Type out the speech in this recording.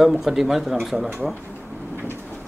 Muqaddimah tak ada masalah apa.